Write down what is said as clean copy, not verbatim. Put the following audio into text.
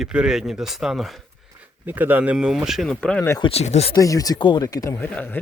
І передні достану. Ніколи не мив машину, правильно, я хоч їх достаю, ці коврики там.